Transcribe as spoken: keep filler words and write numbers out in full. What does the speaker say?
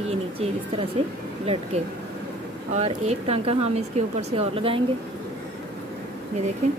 ये नीचे इस तरह से लटके। और एक टांका हम इसके ऊपर से और लगाएंगे, ये देखें।